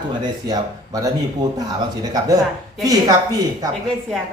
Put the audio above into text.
ธุให้ได้เสียบารมีปู่ตาบางสินะครับเด้อฟรีครับฟรีครับ อยากได้เสีย